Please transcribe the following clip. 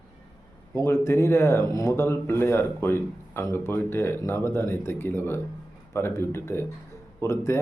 உங்களுக்கு தெரிகிற முதல் பிள்ளையார் கோயில், அங்கே போயிட்டு நவதானியத்தை கீழே பரப்பி விட்டுட்டு ஒரு.